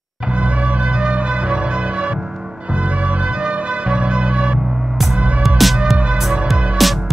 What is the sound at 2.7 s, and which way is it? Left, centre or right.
Music, right.